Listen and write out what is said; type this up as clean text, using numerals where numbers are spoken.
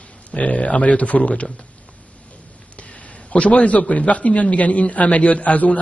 عملیات فروغ جاودان. خب شما حساب کنید وقتی میان می‌گن این عملیات از اون.